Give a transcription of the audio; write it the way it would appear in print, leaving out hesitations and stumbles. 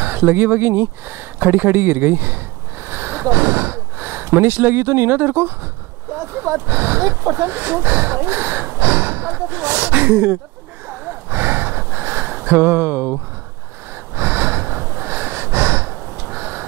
लगी वगी नहीं, खड़ी खड़ी गिर गई। मनीष लगी तो नहीं ना तेरे को? 1%। हो।